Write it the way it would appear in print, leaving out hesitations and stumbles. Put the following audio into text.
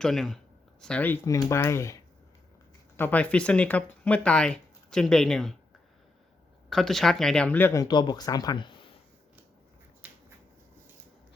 จั่วหนึ่งใส่ไว้อีกหนึ่งใบ ต่อไปฟิสนิกครับ เมื่อตาย gen break หนึ่ง counter charge หงาย dam เลือกหนึ่งตัวบวก3,000